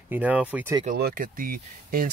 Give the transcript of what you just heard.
You know, if we take a look at the